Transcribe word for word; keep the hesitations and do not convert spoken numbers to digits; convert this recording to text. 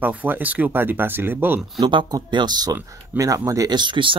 Pafwa, èske yo pa depase les bornes? Nou pa kont pèsòn, men n ap mande èske sa.